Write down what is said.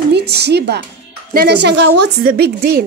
Meet Shiba. Na nashangaa, what's the big deal?